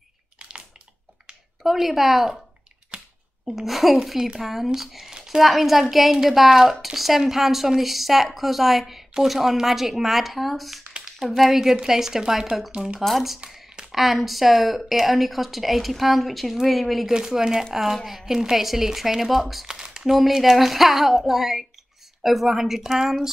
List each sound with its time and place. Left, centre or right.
0.4 s a sound: right
1.6 s a woman's voice: centre
2.9 s computer keyboard: right
3.4 s a woman's voice: centre
11.5 s a woman's voice: centre
17.1 s speech: centre
19.7 s a sound: centre
20.1 s speech: centre